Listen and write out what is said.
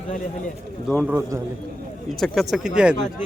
2 रोज झाले. हिचं कच्चं किती आहे दूध?